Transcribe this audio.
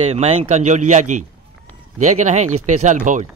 मयंक कंजोलिया जी देख रहे हैं स्पेशल भोज।